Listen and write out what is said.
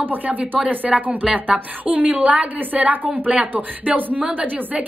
Porque a vitória será completa, o milagre será completo. Deus manda dizer que